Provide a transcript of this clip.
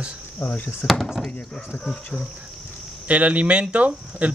Ale že se chovají stejně jako ostatní včely. El alimento, el